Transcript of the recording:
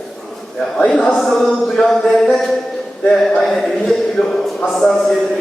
Ve aynı hastalığı duyan devlet de aynı emniyet gibi hassasiyetini.